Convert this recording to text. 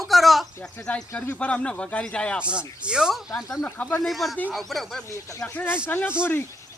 શું કરો? એક્સરસાઇઝ કરવી પર અમને વગાડી જાય આપણને. એવું? તાન તમને ખબર નહીં પડતી? આ ઉભરે ઉભરે, મેં એક્સરસાઇઝ કરી લો થોડીક.